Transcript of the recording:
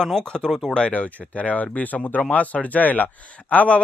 ખતરો તોડાઈ રહ્યો છે. ત્યારે અરબી સમુદ્રમાં સર્જાયેલા આ